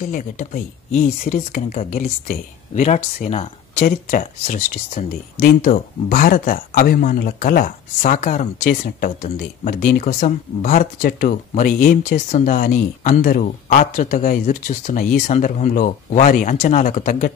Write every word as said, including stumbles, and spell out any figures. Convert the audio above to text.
Australia గడ్డపై ఈ series కనుక గెలిస్తే విరాట్ సేన చరిత్ర సృష్టిస్తుంది. దీంతో భారత అభిమానుల కల సాకారం చేసినట్టవుతుంది. మరి దీనికోసం భారత జట్టు మరి ఏం చేస్తుందా అని అందరూ ఆతృతగా ఎదురుచూస్తున్న ఈ సందర్భంలో వారి అంచనాలకు తగ్గట్టు.